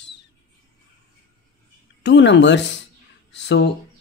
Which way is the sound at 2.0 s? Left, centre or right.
Left.